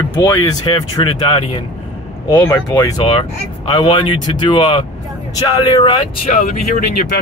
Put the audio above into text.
Boy is half Trinidadian. All my boys are. I want you to do a Jolly Rancher. Let me hear it in your best.